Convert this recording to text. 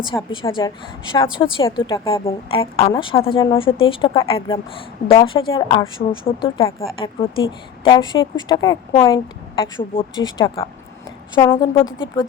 26,776 টাকা এবং এক আনা 7,923 টাকা, 1 গ্রাম 10,869 টাকা, এক রতি 1,321 টাকা, 1 পয়েন্ট 132 টাকা। সনাতন পদ্ধতির প্রতি।